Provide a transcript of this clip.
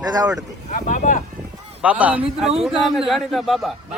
નથી આવડતું. બાબા. મિત્રો, હું કામ જાણીતા બાબા.